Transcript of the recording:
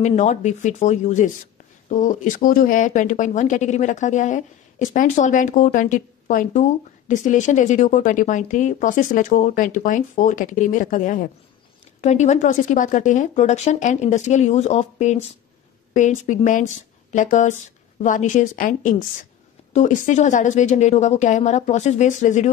May not be fit for uses. तो इसको जो है 20.1 कैटेगरी में रखा गया है। स्पेंट सॉल्वेंट को 20.2, डिस्टिलेशन रेजिड्यू को 20.3, प्रोसेस स्लज को 20.4 कैटेगरी में रखा गया है। 21 प्रोसेस की बात करते हैं, production and industrial use of paints, pigments, lacquers, varnishes and inks. तो इससे जो hazardous waste generate होगा वो क्या है हमारा process waste residue.